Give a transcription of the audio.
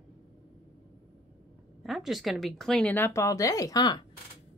I'm just going to be cleaning up all day, huh?